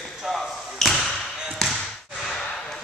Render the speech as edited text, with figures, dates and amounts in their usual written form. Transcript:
Charles. Yeah.